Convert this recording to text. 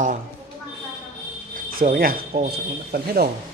Sướng nhỉ, cô phân hết đồ.